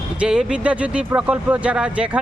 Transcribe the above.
যে এই বিদ্যাজ্যোতি প্রকল্প যারা যেখানে।